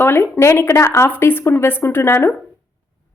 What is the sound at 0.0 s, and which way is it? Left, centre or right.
A woman's voice, left.